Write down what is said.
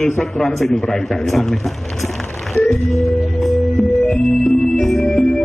สักครั้งเป็นแรงใจครับ ฟังเลยครับ